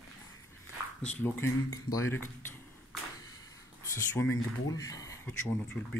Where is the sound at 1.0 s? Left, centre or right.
Centre.